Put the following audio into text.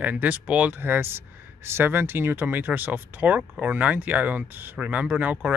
And this bolt has 70 Newton meters of torque, or 90, I don't remember now correctly.